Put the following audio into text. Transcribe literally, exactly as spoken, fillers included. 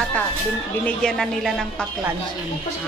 Ata, bin- binigyan na nila ng pack lunch.